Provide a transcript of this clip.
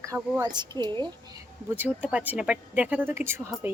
খাবো আজকে বুঝে উঠতে পারছি না, বাট দেখাতে তো কিছু হবেই।